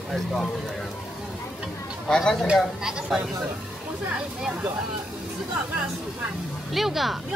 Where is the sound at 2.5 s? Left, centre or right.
Centre.